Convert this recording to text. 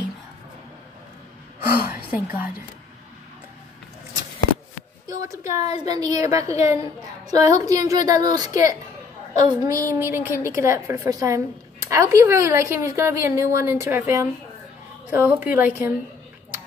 Oh, thank God. Yo, what's up guys? Bendy here, back again. So I hope you enjoyed that little skit of me meeting Candy Cadet for the first time. I hope you really like him. He's gonna be a new one into our fam. So I hope you like him.